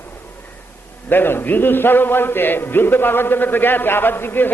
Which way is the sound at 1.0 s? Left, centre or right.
Left.